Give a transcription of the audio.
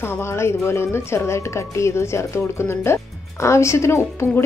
സവാള ഇതുപോലെ ഒന്ന് ചെറുതായിട്ട് കട്ട് ചെയ്ത് ചേർത്ത് കൊടുക്കുന്നുണ്ട്. ആവശ്യത്തിന് ഉപ്പും കൂടി.